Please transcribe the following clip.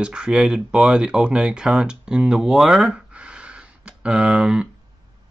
Is created by the alternating current in the wire.